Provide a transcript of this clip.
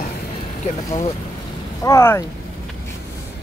Get the boat. Oi.